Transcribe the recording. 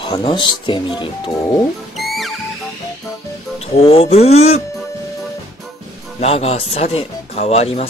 離してみると飛ぶ。長さで変わりま